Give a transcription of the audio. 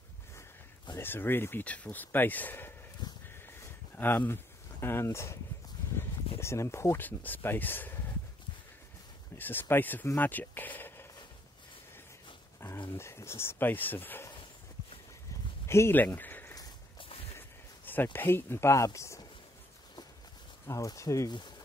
Well, it's a really beautiful space, and it's an important space. It's a space of magic, and it's a space of healing. So Pete and Babs, our two